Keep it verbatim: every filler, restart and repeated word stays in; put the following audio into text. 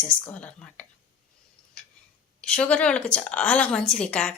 చేసుకోవాలన్నమాట. షుగర్ వాళ్ళకి చాలా మంచిది కాకర.